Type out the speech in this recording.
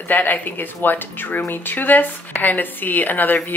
That I think is what drew me to this. Kind of see another view.